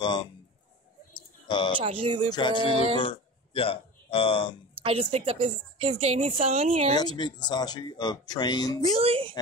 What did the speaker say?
Tragedy Looper. Tragedy Looper. Yeah. I just picked up his game he's selling here. I got to meet Hisashi of Trains. Really?